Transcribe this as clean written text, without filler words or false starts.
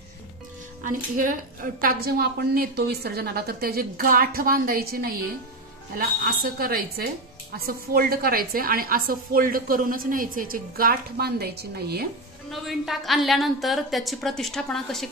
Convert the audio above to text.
आणि हे टाक जेव्हा आपण नेतो विसर्जनाला तर त्याची गाठ बांधायची नाहीये, त्याला असं करायचंय, असं फोल्ड करायचंय आणि असं फोल्ड करूनच न्यायचंय, याची गाठ बांधायची नाहीये. नवीन टाक आणल्यानंतर त्याची प्रतिष्ठापना कशी